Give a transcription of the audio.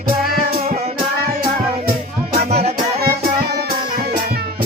আমার।